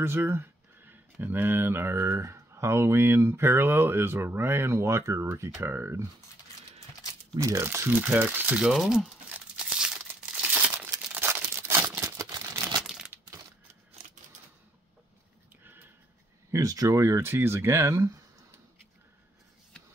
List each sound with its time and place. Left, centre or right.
0.0 s a sound: right
1.2 s speech: right
7.3 s speech: right
7.6 s speech: right
7.9 s speech: right
8.7 s speech: centre
9.6 s crumpling: centre
11.1 s crumpling: right
12.0 s a sound: right
13.1 s a sound: right
15.6 s a sound: right
16.5 s speech: right
17.9 s speech: right